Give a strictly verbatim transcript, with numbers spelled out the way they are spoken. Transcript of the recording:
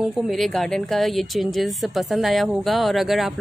को मेरे गार्डन का ये चेंजेस पसंद आया होगा और अगर आप।